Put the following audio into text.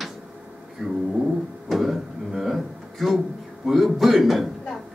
Q, P, N, Q, P, B, N. Da.